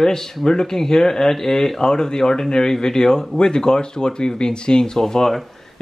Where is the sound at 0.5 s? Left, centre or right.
Centre.